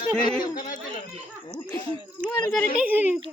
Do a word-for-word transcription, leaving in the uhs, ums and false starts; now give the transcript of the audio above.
म्हणून जरा टेन्शन येतं.